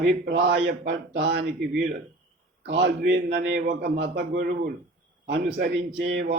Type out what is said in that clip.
అభిప్రాయపడటానికి వీలు. కాల్విన్ అనే ఒక మత గురువును అనుసరించే.